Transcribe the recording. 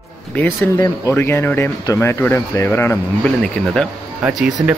ബേസിലിന്റെയും ഒറിഗാനോയുടെയും ടൊമാറ്റോയുടെയും ഫ്ലേവറാണ് മുമ്പിൽ നിൽക്കുന്നത്. ആ ചീസിന്റെ